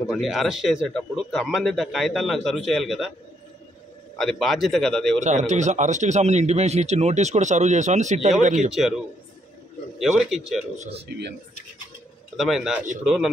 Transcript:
Arrest చేసేటప్పుడు సంబంధిత కాగితాలు నాకు సర్వ్ చేయాలి కదా, అది బాధ్యత కదా. అది ఎవరికైనా అరెస్ట్కి సంబంధించి ఇంటిమేషన్ ఇచ్చి నోటీస్ కూడా సర్వ్ చేసామని సిట్ ఎవరికి ఇచ్చారు? ఎవరికి ఇచ్చారు? అర్థమైందా? ఇప్పుడు నన్ను.